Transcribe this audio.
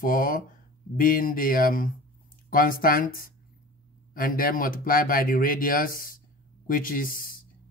4 being the constant, and then multiply by the radius, which is